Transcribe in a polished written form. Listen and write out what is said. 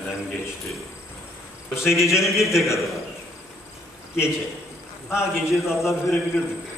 Geçti. Oysa gecenin bir tek adı var. Gece. Ha, geceye de adlar verebilirdik.